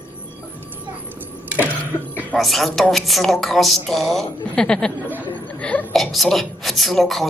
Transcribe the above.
おい、斉藤普通の顔して。あ、それ普通の顔。